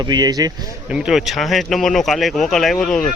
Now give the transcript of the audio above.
આપી જાય છે. અને મિત્રો, 66 નંબરનો કાલે એક વકલ આવ્યો હતો.